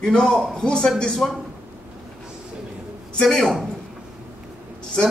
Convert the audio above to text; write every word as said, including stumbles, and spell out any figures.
You know who said this one? Simeon.